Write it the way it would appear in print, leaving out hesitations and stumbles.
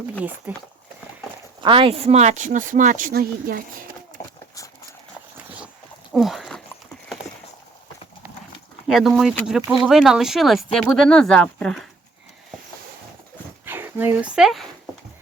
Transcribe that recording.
Їсти. Ай, смачно, смачно їдять. О. Я думаю, тут вже половина лишилась, це буде на завтра. Ну і все.